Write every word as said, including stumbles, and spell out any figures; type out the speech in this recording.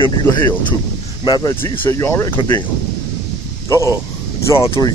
You to hell too. Matter of fact, Jesus said you already condemned. Uh-oh. John three.